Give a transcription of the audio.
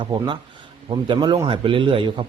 ผมเนาะผมจะมาลงให้ไปเรื่อยๆอยู่ครับ